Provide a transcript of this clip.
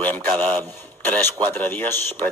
Juguem cada 3-4 dies.